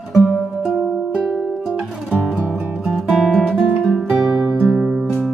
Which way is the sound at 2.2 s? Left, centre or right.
Centre.